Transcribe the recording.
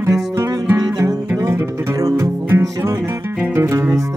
Te estoy olvidando, pero no funciona. Me está